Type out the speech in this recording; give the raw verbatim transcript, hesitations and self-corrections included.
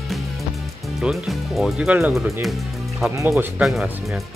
넌 자꾸 어디 갈라 그러니? 밥 먹어, 식당에 왔으면.